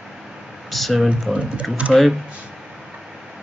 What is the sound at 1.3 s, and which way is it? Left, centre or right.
Speech, right.